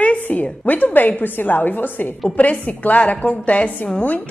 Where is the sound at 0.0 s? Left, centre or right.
Left.